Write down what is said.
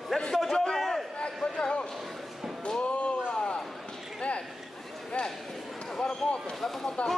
Let's go, Joey! Matt, put your hook. Boa! Matt, Matt. Agora monta, vai pra montar.